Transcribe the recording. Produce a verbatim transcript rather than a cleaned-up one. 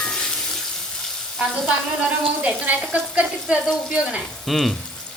कांदा चांगला नरम होऊ द्यायचं, नाही तर कचकचीत त्याचा उपयोग नाही. हम्म.